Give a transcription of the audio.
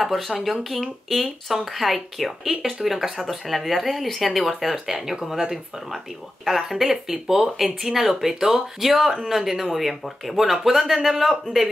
Por Song Joong Ki y Song Hye Kyo. Y estuvieron casados en la vida real y se han divorciado este año, como dato informativo. A la gente le flipó, en China lo petó. Yo no entiendo muy bien por qué. Bueno, puedo entenderlo debido